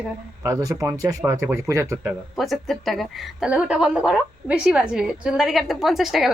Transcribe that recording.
5 10-এ 50, 5 25, 75 টাকা। 75 টাকা। তাহলে ওটা বন্ধ করো, বেশি বাঁচবে। চুল দাড়ি কাটতে 50 টাকা।